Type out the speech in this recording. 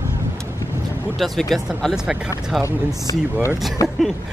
Gut, dass wir gestern alles verkackt haben in SeaWorld.